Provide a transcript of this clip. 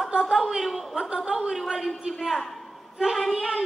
والتطور والانتماء. فهنيئا.